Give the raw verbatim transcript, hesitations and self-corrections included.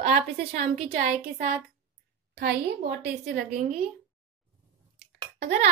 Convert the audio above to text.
आप इसे शाम की चाय के साथ खाइए, बहुत टेस्टी लगेंगी। अगर।